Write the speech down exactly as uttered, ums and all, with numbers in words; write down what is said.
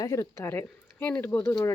ಇರುತ್ತಾರೆ. ಏನಿರ್ಬೋದು ನೋಡೋಣ.